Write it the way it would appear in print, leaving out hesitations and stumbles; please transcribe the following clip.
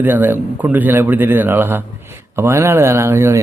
அந்த குண்டு எப்படி தெரியுது அழகா. அப்போ அதனால தான் நாங்கள்.